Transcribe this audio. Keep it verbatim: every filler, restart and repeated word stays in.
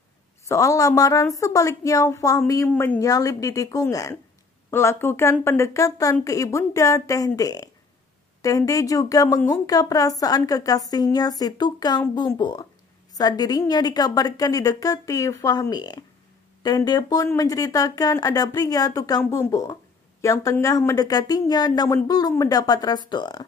Soal lamaran sebaliknya Fahmi menyalip di tikungan, melakukan pendekatan ke ibunda Teh D. Teh D juga mengungkap perasaan kekasihnya si tukang bumbu saat dirinya dikabarkan didekati Fahmi. Teh D pun menceritakan ada pria tukang bumbu yang tengah mendekatinya namun belum mendapat restu.